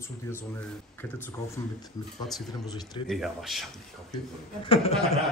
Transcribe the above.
Zu dir so eine Kette zu kaufen mit Batzi drin, wo sich dreht? Ja, wahrscheinlich kaufe ich so eine Kette.